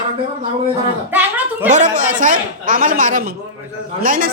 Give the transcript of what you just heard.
दांगडं तुमच्या बरं साहेब, आम्हाला मारा मग. नाही नाही.